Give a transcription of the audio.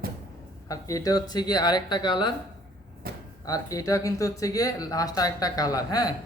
আর এটা হচ্ছে গিয়ে আরেকটা কালার, আর এটা কিন্তু হচ্ছে গিয়ে লাস্ট আরেকটা কালার। হ্যাঁ।